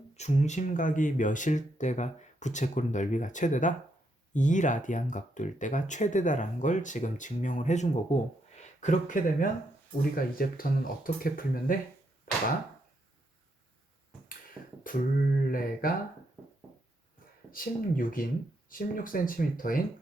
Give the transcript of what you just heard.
중심각이 몇일 때가 부채꼴 넓이가 최대다? 2라디안 각도일 때가 최대다라는 걸 지금 증명을 해준 거고, 그렇게 되면 우리가 이제부터는 어떻게 풀면 돼? 봐봐. 둘레가 16인 16cm인.